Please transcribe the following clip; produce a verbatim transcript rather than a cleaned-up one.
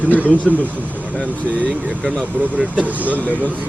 కింద down stream కలుస్తుంది sir. What I'm saying, ఎక్కడ అప్రోప్రియేట్ ప్లేస్లో లెవెల్స్.